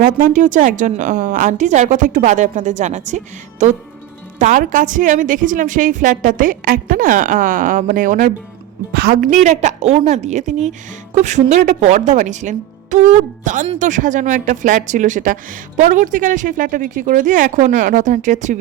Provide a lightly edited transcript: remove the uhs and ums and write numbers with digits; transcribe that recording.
Ratna aunty হচ্ছে একজন aunty, যার কথা একটু বাদে আপনাদের জানাচ্ছি। তো তার কাছে আমি দেখেছিলাম সেই ফ্ল্যাটটাতে একটা না মানে ওনার ভাগ্নির একটা ওড়না দিয়ে তিনি খুব সুন্দর একটা পর্দা বানিয়েছিলেন। দুর্দান্ত সাজানো একটা ফ্ল্যাট ছিল সেটা। পরবর্তীকালে সেই ফ্ল্যাটটা বিক্রি করে দিয়ে এখন রত্না আন্টির 3